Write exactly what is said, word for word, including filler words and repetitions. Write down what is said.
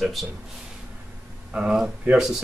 Reception. Uh, P R.